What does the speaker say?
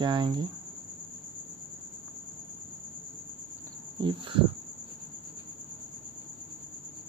आएंगे। If.